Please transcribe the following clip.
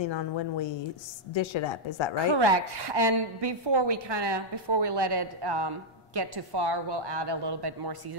On when we dish it up, is that right? Correct. And before we let it get too far, we'll add a little bit more seasoning.